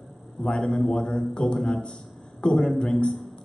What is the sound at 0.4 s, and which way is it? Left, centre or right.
A man's voice, left.